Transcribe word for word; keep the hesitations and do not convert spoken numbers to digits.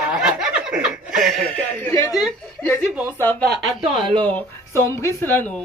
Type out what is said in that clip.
J'ai dit, j'ai dit, bon, ça va, attends alors. Son Brice là, non.